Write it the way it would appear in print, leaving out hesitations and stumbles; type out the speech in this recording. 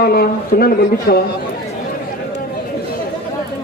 చిన్నని పంపించావా?